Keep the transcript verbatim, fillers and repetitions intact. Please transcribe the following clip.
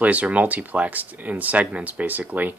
Displays are multiplexed in segments, basically.